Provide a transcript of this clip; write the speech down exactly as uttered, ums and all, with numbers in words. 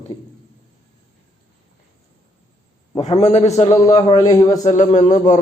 മുഹമ്മദ് നബി സല്ലല്ലാഹു അലൈഹി വസല്ലം എന്ന്.